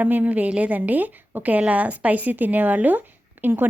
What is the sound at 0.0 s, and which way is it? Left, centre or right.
A woman's voice, right.